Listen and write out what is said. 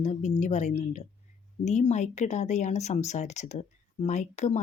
ബിന്നി പറയുന്നുണ്ട്. നീ മൈക്കിടാതെയാണ് സംസാരിച്ചത്. മൈക്ക്.